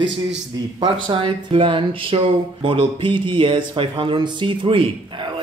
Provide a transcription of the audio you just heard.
This is the Parkside Planshow model PTS 500C3.